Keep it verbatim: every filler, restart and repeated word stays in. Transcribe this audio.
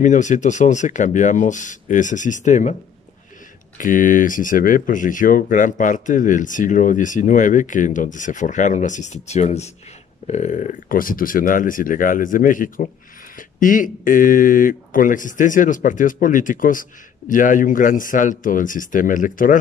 En mil novecientos once cambiamos ese sistema que, si se ve, pues rigió gran parte del siglo diecinueve, que en donde se forjaron las instituciones eh, constitucionales y legales de México. Y eh, con la existencia de los partidos políticos ya hay un gran salto del sistema electoral.